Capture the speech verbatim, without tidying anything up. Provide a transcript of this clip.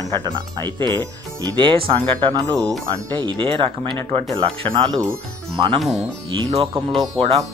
సంఘటన. అయితే ఇదే సంఘటనలు అంటే ఇదే రకమైనటువంటి లక్షణాలు మనము ఈ లోకంలో కూడా.